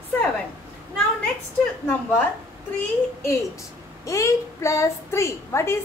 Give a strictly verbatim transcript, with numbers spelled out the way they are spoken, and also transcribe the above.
Seven. Now next number three eight. eight plus three. What is